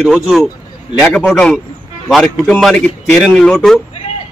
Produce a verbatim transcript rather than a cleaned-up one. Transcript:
రోజు లేకపోవడం వారి కుటుంబానికి తీరని లోటు.